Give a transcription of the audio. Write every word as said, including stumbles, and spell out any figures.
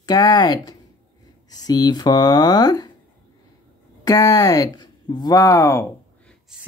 cat. C for cat. Wow.